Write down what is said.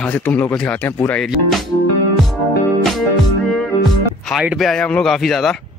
यहाँ से तुम लोगों को दिखाते हैं पूरा एरिया। हाइट पे आए हम लोग काफ़ी ज़्यादा।